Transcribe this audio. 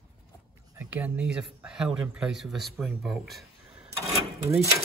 Again, these are held in place with a spring bolt. Release the